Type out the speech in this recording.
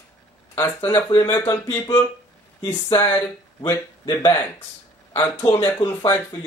and stand up for the American people, he sided with the banks and told me I couldn't fight for you.